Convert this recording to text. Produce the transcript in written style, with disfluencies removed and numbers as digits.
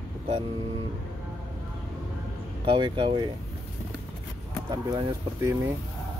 Bukan KW-KW. Tampilannya seperti ini.